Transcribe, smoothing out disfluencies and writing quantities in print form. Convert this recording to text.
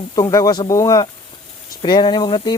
Tong dawa sa bunga. Sprayan na nimo natibo.